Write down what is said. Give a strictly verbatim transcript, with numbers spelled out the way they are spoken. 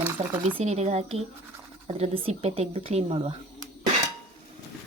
ಸ್ವಲ್ಪ ಬಿಸಿ ನೀರಿಗೆ ಹಾಕಿ ಅದರದ್ದು ಸಿಪ್ಪೆ ತೆಗೆದು ಕ್ಲೀನ್ ಮಾಡುವ.